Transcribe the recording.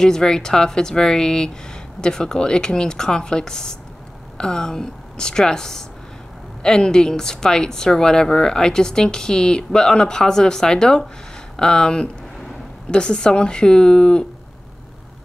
Is very tough. It's very difficult. It can mean conflicts, stress, endings, fights, or whatever. I just think but on a positive side though, this is someone who